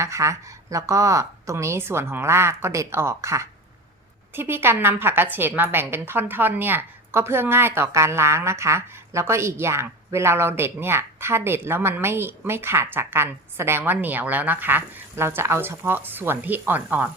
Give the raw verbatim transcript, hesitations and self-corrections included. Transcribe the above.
นะคะ แล้วก็ตรงนี้ส่วนของรากก็เด็ดออกค่ะ ที่พี่กันนำผักกระเฉดมาแบ่งเป็นท่อนๆเนี่ยก็เพื่อง่ายต่อการล้างนะคะ แล้วก็อีกอย่างเวลาเราเด็ดเนี่ยถ้าเด็ดแล้วมันไม่ไม่ขาดจากกันแสดงว่าเหนียวแล้วนะคะ เราจะเอาเฉพาะส่วนที่อ่อนๆ